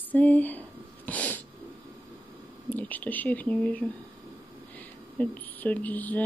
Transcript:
Я что-то вообще их не вижу. Это.